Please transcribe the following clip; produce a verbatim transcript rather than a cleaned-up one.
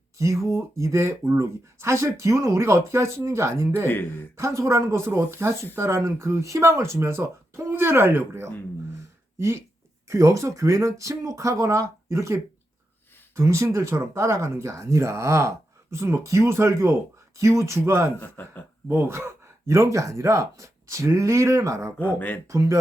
기후 이데올로기. 사실 기후는 우리가 어떻게 할 수 있는 게 아닌데 예. 탄소라는 것으로 어떻게 할 수 있다라는 그 희망을 주면서 통제를 하려고 그래요. 음. 이 교- 여기서 교회는 침묵하거나 이렇게 등신들처럼 따라가는 게 아니라 무슨 뭐 기후 설교, 기후 주관 뭐 이런 게 아니라 진리를 말하고 아멘. 분별.